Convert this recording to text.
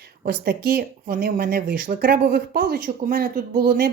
Ось такі вони в мене вийшли. Крабових паличок у мене тут було не.